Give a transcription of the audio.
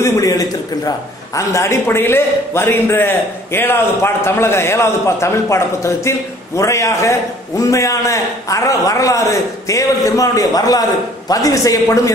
உறுதிமொழி அளித்திருக்கின்றார். அந்த அடிப்படையிலே வருகின்ற ஏழாவது தமிழக ஏழாவது தமிழ் பாட புத்தகத்தில் முறையாக உண்மையான வரலாறு, தேவர் திருமாவளவனுடைய வரலாறு பதிவு செய்யப்படும்.